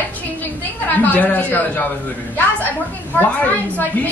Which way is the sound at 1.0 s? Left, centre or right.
Left.